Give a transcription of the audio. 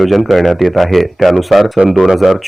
नियोजन करण्यात येत आहे. त्यानुसार सन 2000.